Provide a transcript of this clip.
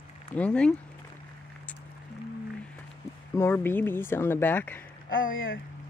Anything? More BBs on the back. Oh, yeah.